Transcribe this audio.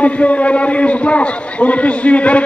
Naar de eerste plaats. Ondertussen zien we Dirk.